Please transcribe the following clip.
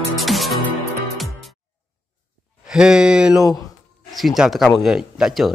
Hello, xin chào tất cả mọi người đã trở.